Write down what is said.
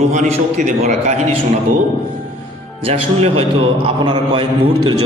Rouhani শক্তিতে ভরা কাহিনী শোনাবো, যা শুনলে হয়তো আপনারা কয়েক মুহূর্তের জন্য।